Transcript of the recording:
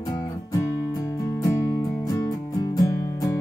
(no speech)